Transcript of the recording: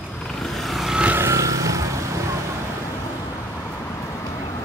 (no speech)